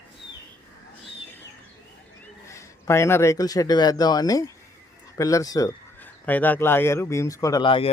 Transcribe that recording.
పైన రేకుల షెడ్ వేద్దామని పిల్లర్స్ పైదాకా లాగారు, బీమ్స్ కూడా లాగారు.